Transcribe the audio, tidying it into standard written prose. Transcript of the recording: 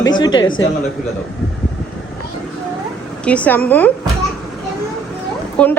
বেশি উঠে গেছে। জানালা খুলে দাও। কি সাম্বু, কোনটা?